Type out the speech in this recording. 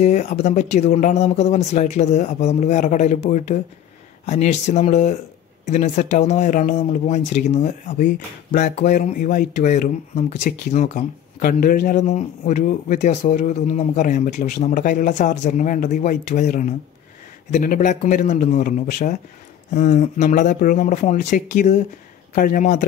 അബദ്ധം പറ്റിയത് കൊണ്ടാണ് നമുക്കത് മനസ്സിലായിട്ടുള്ളത്. അപ്പോൾ നമ്മൾ വേറെ കടയിൽ പോയിട്ട് അന്വേഷിച്ച് നമ്മൾ ഇതിന് സെറ്റാവുന്ന വയറാണ് നമ്മളിപ്പോൾ വാങ്ങിച്ചിരിക്കുന്നത്. അപ്പോൾ ഈ ബ്ലാക്ക് വയറും ഈ വൈറ്റ് വയറും നമുക്ക് ചെക്ക് ചെയ്ത് നോക്കാം. കണ്ടു കഴിഞ്ഞാലൊന്നും ഒരു വ്യത്യാസമോ ഒരു ഇതൊന്നും നമുക്കറിയാൻ പറ്റില്ല. പക്ഷേ നമ്മുടെ കയ്യിലുള്ള ചാർജറിന് വേണ്ടത് ഈ വൈറ്റ് വയറാണ്. ഇതിന്റെ തന്നെ ബ്ലാക്കും വരുന്നുണ്ടെന്ന് പറഞ്ഞു. പക്ഷേ നമ്മളത് എപ്പോഴും നമ്മുടെ ഫോണിൽ ചെക്ക് ചെയ്ത് കഴിഞ്ഞാൽ മാത്രമേ.